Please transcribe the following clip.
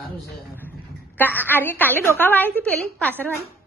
અરે, કાલે ડોકાવા આવી હતી પેલી પાછળવાળી.